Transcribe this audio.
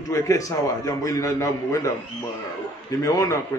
Tuwekee sawa jambo hili, na huenda nimeona.